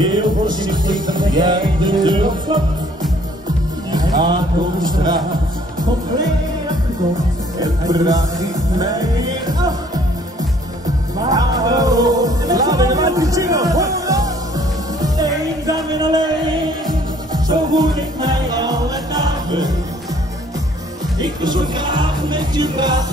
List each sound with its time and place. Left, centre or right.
0.0 s speech: centre
1.0 s music: centre
3.9 s music: centre
7.6 s music: centre
11.2 s music: centre
21.2 s music: centre